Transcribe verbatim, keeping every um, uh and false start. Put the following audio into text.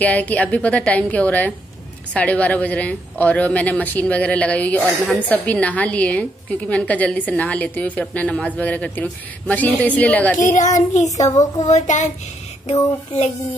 क्या है कि अभी पता टाइम क्या हो रहा है, साढ़े बारह बज रहे हैं और मैंने मशीन वगैरह लगाई हुई है और हम सब भी नहा लिए हैं, क्योंकि मैंने कहा जल्दी से नहा लेती हूँ फिर अपना नमाज वगैरह करती हूँ। मशीन तो इसलिए लगाती रानी सबको बता धूप लगी।